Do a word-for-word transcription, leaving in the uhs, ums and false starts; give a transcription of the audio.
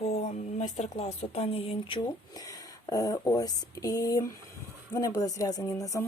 По майстер-класу Тані Янчу. Ось, і вони були зв'язані на замовлення.